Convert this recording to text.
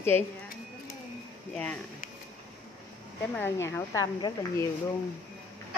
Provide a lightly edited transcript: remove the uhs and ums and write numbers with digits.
Chị. Dạ. Cảm ơn nhà hảo tâm rất là nhiều luôn.